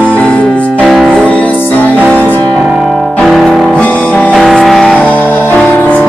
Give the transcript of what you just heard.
Is. Oh yes, I use him. He is mine.